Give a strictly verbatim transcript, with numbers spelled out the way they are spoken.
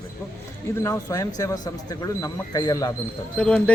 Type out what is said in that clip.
ಇದು ನಾವು ಸ್ವಯಂ ಸೇವಾ ಸಂಸ್ಥೆಗಳು ನಮ್ಮ ಕೈಯಲ್ಲಾದಂಥದ್ದು. ಸರ್, ಒಂದು.